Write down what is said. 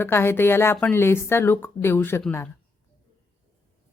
आहे, तर याला आपण लेसचा लुक देऊ शकणार.